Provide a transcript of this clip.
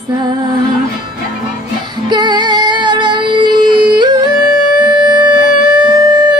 Que.